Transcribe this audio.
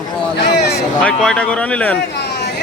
ভাই, কয়টা গরু নিলেন?